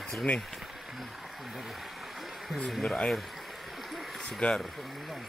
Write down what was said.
Jernih. Sumber air segar.